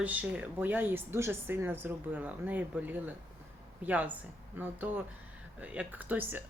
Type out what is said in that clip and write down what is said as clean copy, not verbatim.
Бо я її дуже сильно зробила, в неї боліли м'язи. Ну то як хтось.